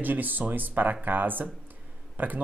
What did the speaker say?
De lições para casa, para que